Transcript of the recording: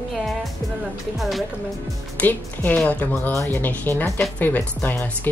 Nha, cho nên là Tiên highly recommend. Tiếp theo cho mọi người, giờ này khi nó chắc favorite toàn là.